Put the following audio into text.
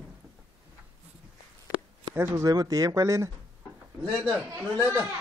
Em xuống dưới một tí em quay lên này. Lên rồi, lên rồi.